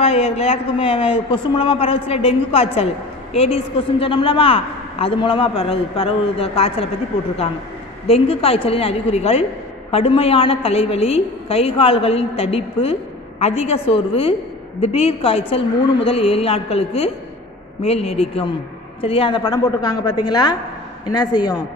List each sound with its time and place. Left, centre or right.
0.0 s a woman's voice: left
8.1 s a woman's voice: left